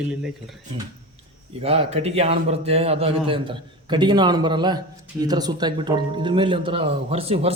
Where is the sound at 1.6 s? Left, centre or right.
Right.